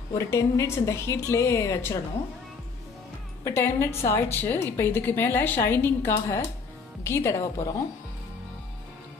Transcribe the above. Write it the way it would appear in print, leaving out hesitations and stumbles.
ஒரு 10 மினிட்ஸ் இந்த ஹீட்லேயே வச்சிடணும். இப்போ 10 மினிட்ஸ் ஆயிடுச்சு. இப்போ இதுக்கு மேலே ஷைனிங்காக கீ தடவை போகிறோம்.